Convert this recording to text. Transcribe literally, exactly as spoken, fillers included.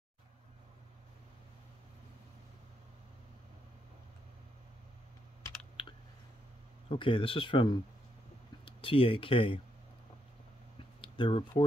Okay, this is from T A K. They're reporting.